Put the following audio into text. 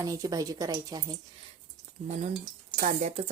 याची भाजी करायची आहे, म्हणून कांद्यातच.